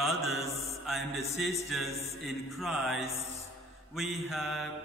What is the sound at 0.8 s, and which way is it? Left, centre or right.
Mantra, centre.